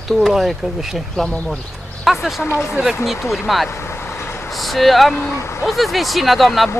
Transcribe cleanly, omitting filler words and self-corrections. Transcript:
Tu luai că și l-am omorât. Asta și am auzit răcnituri mari. Și am zis vecina, doamna.